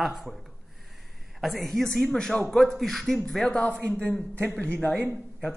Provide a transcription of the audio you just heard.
Nachfolger. Also hier sieht man schon, Gott bestimmt, wer darf in den Tempel hinein.